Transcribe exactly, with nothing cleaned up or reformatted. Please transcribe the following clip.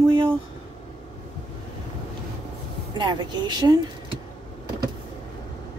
Wheel, navigation.